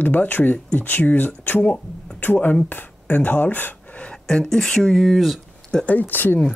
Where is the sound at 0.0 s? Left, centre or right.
Left.